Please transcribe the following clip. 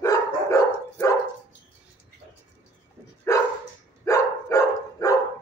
(no speech)